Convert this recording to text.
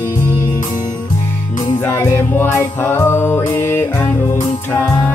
Ningzah le mualpho in an um ṭhan.